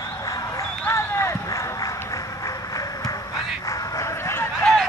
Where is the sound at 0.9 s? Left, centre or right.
Left.